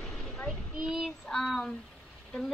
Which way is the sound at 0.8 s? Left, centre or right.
Centre.